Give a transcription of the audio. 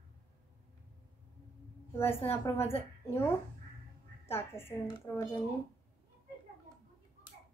Chyba jestem na prowadzeniu. Tak, jestem na prowadzeniu.